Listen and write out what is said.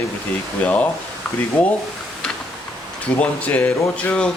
타입으로 되어 있고요. 그리고 두 번째로 쭉.